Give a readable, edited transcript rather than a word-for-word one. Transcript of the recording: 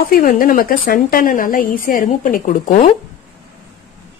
Coffee வந்து நமக்கு சன்டனை நல்லா ஈஸியா ரிமூவ் பண்ணி கொடுக்கும்.